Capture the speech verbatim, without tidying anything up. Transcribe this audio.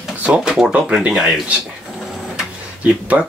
So photo printing ஆயிடுச்சு. இப்போ.